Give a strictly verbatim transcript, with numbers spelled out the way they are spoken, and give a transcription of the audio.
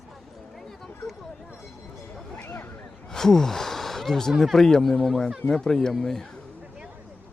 Фух, друзі, неприємний момент, неприємний.